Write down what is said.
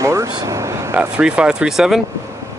Motors at 3537.